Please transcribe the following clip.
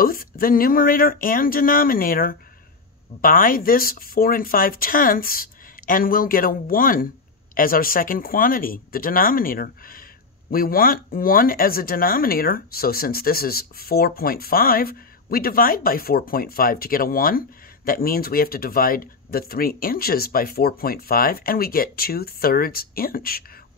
Both the numerator and denominator by this 4 5/10, and we'll get a 1 as our second quantity, the denominator. We want 1 as a denominator, so since this is 4.5, we divide by 4.5 to get a 1. That means we have to divide the 3 inches by 4.5, and we get 2/3 inch.